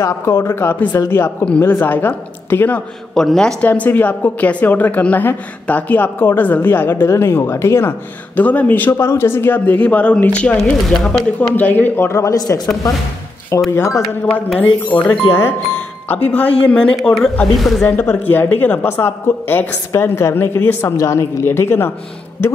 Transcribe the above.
आपका ऑर्डर काफ़ी जल्दी आपको मिल जाएगा, ठीक है ना। और नेक्स्ट टाइम से भी आपको कैसे ऑर्डर करना है ताकि आपका ऑर्डर जल्दी आएगा, डिले नहीं होगा, ठीक है ना। देखो मैं मीशो पर हूँ, जैसे कि आप देख ही पा रहे हो। नीचे आएंगे, यहाँ पर देखो हम जाएंगे ऑर्डर वाले सेक्शन पर, और यहाँ पर जाने के बाद मैंने एक ऑर्डर किया है। अभी भाई ये मैंने ऑर्डर अभी प्रेजेंट पर किया है, ठीक है ना, बस आपको एक्सप्लेन करने के लिए, समझाने के लिए, ठीक है ना। देखो।